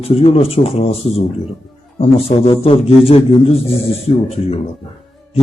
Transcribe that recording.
Oturuyorlar, çok rahatsız oluyorum. Ama Sadatlar gece gündüz dizüstü oturuyorlar.